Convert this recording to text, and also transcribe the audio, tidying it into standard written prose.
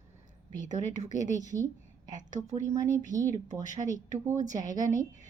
ভেতরে ঢুকে দেখি এত পরিমাণে ভিড়, বসার একটুকুও জায়গা নেই।